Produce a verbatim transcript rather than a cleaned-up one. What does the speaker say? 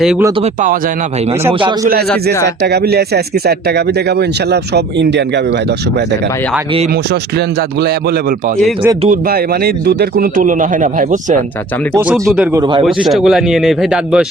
এগুলো তো ভাই পাওয়া যায় না ভাই, মানে মহিষ এইসব গাভিগুলো আজকে যে জাতটা- চারটা গাভি লিয়ে আছে, আজকে চারটা গাভি দেখাবো ইনশাল্লাহ, সব ইন্ডিয়ান গাভি ভাই। দর্শক ভাই দেখান। ভাই আগে এই মহিষ অস্ট্রেলিয়ান জাতগুলো অ্যাভেলেবল পাওয়া যায়। এই যে দুধ ভাই, মানে দুধের কোনো তুলনা হয় না ভাই, বুঝছেন? আচ্ছা আচ্ছা, আপনি একটু প্রচুর দুধের গরু ভাই, বুঝছেন? বৈশিষ্ট্যগুলো নিয়ে নেই ভাই। দাঁত বয়স।